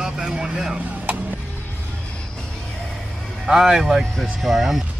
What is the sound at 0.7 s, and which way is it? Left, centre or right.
Chop, right.